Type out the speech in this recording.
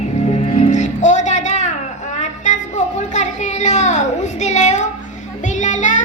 ओ दादा, आत्ताच गोकुळ कारखान्याला ऊस दिलाय हो. बिल आलं.